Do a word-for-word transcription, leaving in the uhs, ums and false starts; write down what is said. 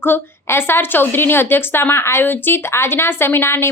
S R ચૌધરીની અધ્યક્ષતામાં આયોજિત આજના સેમિનારને.